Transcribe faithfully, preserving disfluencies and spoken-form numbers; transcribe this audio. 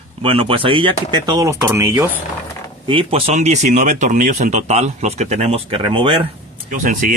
Bueno, pues ahí ya quité todos los tornillos. Y pues son diecinueve tornillos en total los que tenemos que remover. Yo sencillo.